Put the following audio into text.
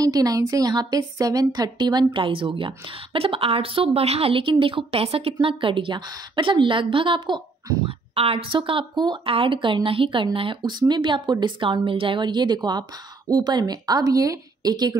99 से यहाँ पे 731 प्राइस हो गया, मतलब 800 बढ़ा, लेकिन देखो पैसा कितना कट गया। मतलब लगभग आपको 800 का आपको ऐड करना ही करना है, उसमें भी आपको डिस्काउंट मिल जाएगा। और ये देखो आप ऊपर में अब ये एक एक।